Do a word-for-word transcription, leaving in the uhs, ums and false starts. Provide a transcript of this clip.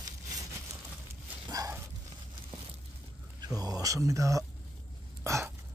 좋습니다.